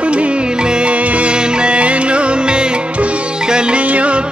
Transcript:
नीले नैनों में कलियों।